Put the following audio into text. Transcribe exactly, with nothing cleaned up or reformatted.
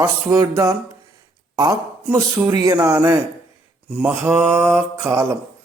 Password தான் ஆத்ம சூரியனான மகா காலம்.